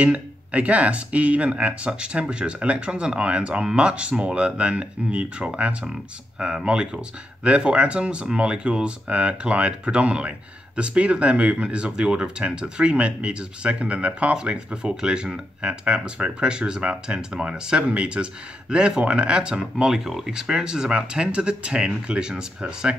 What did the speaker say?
In a gas, even at such temperatures, electrons and ions are much smaller than neutral atoms, molecules. Therefore, atoms and molecules collide predominantly. The speed of their movement is of the order of 10 to 3 meters per second, and their path length before collision at atmospheric pressure is about 10 to the minus 7 meters. Therefore, an atom molecule experiences about 10 to the 10 collisions per second.